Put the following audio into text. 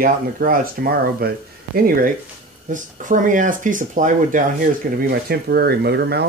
Out in the garage tomorrow, but at any rate, this crummy ass piece of plywood down here is going to be my temporary motor mount.